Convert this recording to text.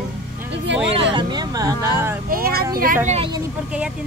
Y fíjate también, es admirable la Jenny porque ella tiene.